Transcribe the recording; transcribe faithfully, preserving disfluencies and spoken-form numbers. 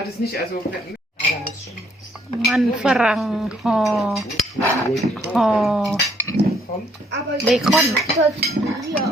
Das nicht, also มันฝรั่งห่อห่อเบคอน Hier.